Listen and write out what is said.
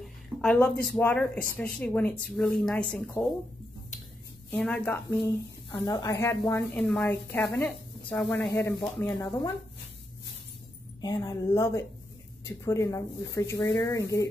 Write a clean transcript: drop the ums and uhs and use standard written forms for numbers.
I love this water, especially when it's really nice and cold. And I got me another, I had one in my cabinet, so I went ahead and bought me another one. And I love it to put in the refrigerator and get it.